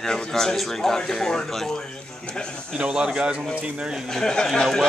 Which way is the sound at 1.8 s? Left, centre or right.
Centre.